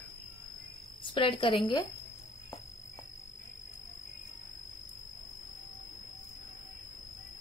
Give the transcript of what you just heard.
Spread करेंगे।